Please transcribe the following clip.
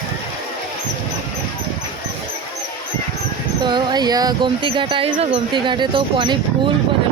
તો અહીંયા ગોમતી ઘાટ આવી છે. ગોમતી ઘાટે તો પાણી ફૂલ ભરેલું.